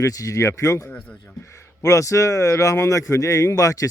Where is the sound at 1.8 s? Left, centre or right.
Left.